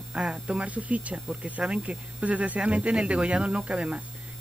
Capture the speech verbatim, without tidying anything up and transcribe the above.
A tomar su ficha, porque saben que, pues desgraciadamente en el Degollado no cabe más.